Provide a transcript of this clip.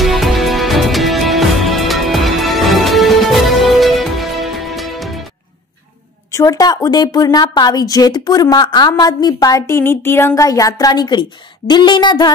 છોટા ઉદેપુરના પાવી જેતપુરમાં આમ આદમી પાર્ટીની તિરંગા યાત્રા નીકળી. દિલ્હીના.